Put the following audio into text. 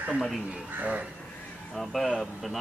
மதிங்க. அப்போ.